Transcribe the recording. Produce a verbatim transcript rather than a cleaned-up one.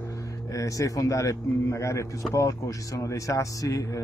Eh, se il fondale magari è più sporco, ci sono dei sassi, eh,